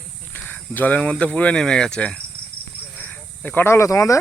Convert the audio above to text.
জলের মধ্যে পুরো নেমে গেছে। কটা হলো তোমাদের?